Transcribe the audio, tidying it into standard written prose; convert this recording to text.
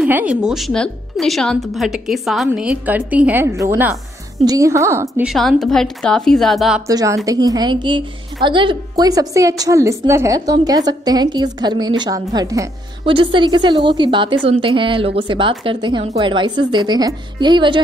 हैं इमोशनल, निशांत भट्ट के सामने करती हैं रोना। जी हाँ, निशांत भट्ट काफ़ी ज़्यादा, आप तो जानते ही हैं कि अगर कोई सबसे अच्छा लिसनर है तो हम कह सकते हैं कि इस घर में निशांत भट्ट हैं। वो जिस तरीके से लोगों की बातें सुनते हैं, लोगों से बात करते हैं, उनको एडवाइसेस देते हैं, यही वजह।